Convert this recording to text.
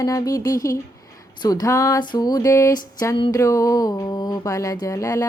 വിധിഃ സുധാസൂദേശ്ചന്ദ്രോപലജലല.